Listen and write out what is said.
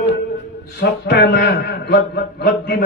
सत्तामा गद्दीमा।